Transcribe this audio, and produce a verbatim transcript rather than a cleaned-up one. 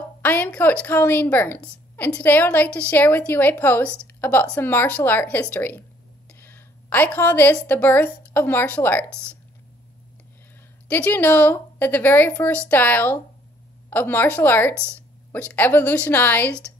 I am Coach Colleen Burns, and today I would like to share with you a post about some martial art history. I call this the birth of martial arts. Did you know that the very first style of martial arts, which evolutionized